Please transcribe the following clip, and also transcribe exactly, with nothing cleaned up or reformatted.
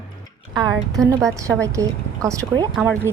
আর ধন্যবাদ সবাইকে কষ্ট করে আমার।